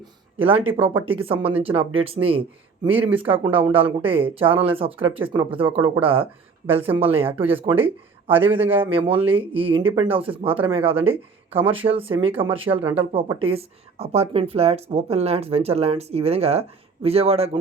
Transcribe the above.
ఇలాంటి ప్రాపర్టీకి సంబంధించిన అప్డేట్స్ని మీరు మిస్ కాకుండా ఉండాలనుకుంటే ఛానల్ని సబ్స్క్రైబ్ చేసుకున్న ప్రతి ఒక్కళ్ళు కూడా బెల్ సింబల్ని యాక్టివ్ చేసుకోండి. అదేవిధంగా మేము ఓన్లీ ఈ ఇండిపెండెంట్ హౌసెస్ మాత్రమే కాదండి, commercial, semi commercial, rental properties, apartment flats, open lands, venture lands, ఈ విధంగా విజయవాడ.